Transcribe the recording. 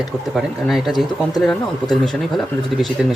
করতে পারেন, কারণ এটা যেহেতু কম তেলে রান্না, অল্প তেল মেশানোই ভালো। আপনারা যদি বেশি তেল